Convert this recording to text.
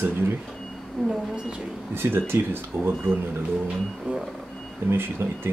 Surgery? No, no surgery. You see the teeth is overgrown on the lower one? Yeah. That means she's not eating.